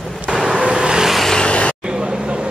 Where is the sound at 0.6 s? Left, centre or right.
Right.